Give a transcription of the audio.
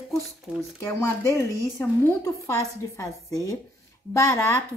Cuscuz, que é uma delícia, muito fácil de fazer, barato.